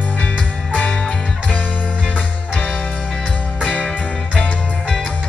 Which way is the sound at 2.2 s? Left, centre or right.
Left.